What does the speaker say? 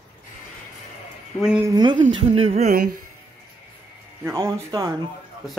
When you move into a new room, you're almost done. The